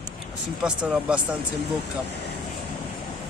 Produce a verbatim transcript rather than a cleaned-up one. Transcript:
Si impastano abbastanza in bocca.